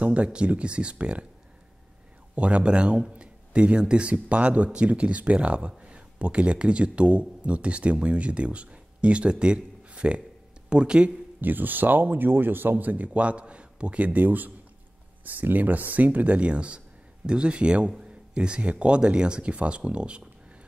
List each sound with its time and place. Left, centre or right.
0.0 s speech: right
2.3 s speech: right
11.4 s speech: right